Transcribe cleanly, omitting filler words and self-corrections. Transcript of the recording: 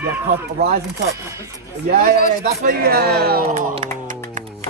Yeah, cup, a rising cup. Yeah, that's where you. Yeah.